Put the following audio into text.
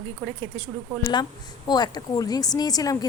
করে খেতে শুরু করলাম। ও একটা কোল্ড ড্রিঙ্কস নিয়েছিলাম।